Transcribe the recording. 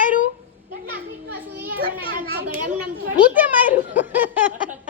માર્યું? કેટલા ફીટનો છું એ મને નથી ખબર. એમનેમ થોડી. ભૂતે માર્યું.